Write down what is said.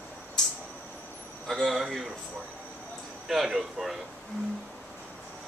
I'll give it a 4. Yeah, I'll go with 4 on it.